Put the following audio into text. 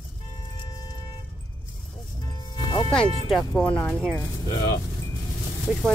All kinds of stuff going on here. Yeah. Which one?